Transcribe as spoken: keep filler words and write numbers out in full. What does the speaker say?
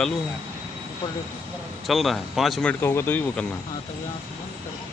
चालू है, ऊपर देखो। चल रहा है। पाँच मिनट का होगा तो भी वो करना है। हाँ, तब यहाँ से बंद कर।